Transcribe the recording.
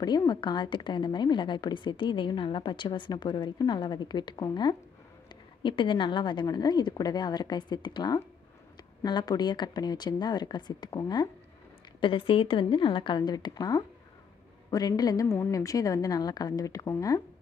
பொடி, உங்கள் காரத்துக்கு தகுந்த மாதிரி மிளகாய் பொடி சேர்த்து இதையும் நல்லா பச்சை வாசனை போகிற வரைக்கும் நல்லா வதக்கி விட்டுக்கோங்க. இப்போ இதை நல்லா வதங்கினதும் இது கூடவே அவரைக்காய் சேர்த்துக்கலாம். நல்லா பொடியாக கட் பண்ணி வச்சுருந்தா அவரைக்காய் சேர்த்துக்கோங்க. இப்போ இதை சேர்த்து வந்து நல்லா கலந்து விட்டுக்கலாம். ஒரு 2லேருந்து 3 நிமிஷம் இதை வந்து நல்லா கலந்து விட்டுக்கோங்க.